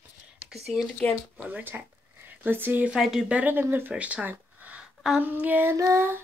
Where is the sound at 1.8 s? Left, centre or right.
Right.